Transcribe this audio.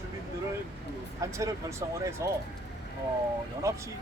주민들을 단체를 결성을 해서 연합시.